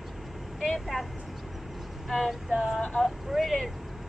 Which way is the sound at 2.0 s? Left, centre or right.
Centre.